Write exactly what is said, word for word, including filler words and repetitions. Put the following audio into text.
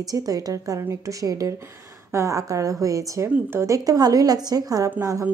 তো এটার কারণে একটু শেডের আকার হয়েছে। তো দেখতে ভালোই লাগছে, খারাপ না। আলহামদুলিল্লাহ।